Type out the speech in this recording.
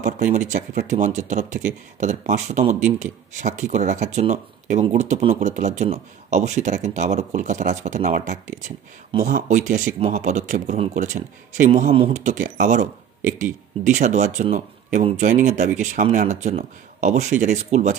Upper primary চাকরিপ্রার্থী মঞ্চের তরফ থেকে তাদের 500তম দিনকে সাক্ষী করে রাখার জন্য এবং গুরুত্বপূর্ণ করে তোলার জন্য অবশ্যই তারা কিন্তু আবারও কলকাতা রাজপথে নামার ডাক দিয়েছেন। মহা ঐতিহাসিক মহা পদক্ষেপ গ্রহণ করেছেন। সেই মহা মুহূর্তকে আবারও একটি দিশা দেওয়ার জন্য এবং জয়নিংয়ের দাবিকে সামনে আনার জন্য অবশ্যই যারা স্কুল বা